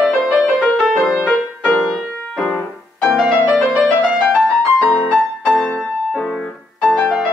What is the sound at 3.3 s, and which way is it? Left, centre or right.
Music, centre.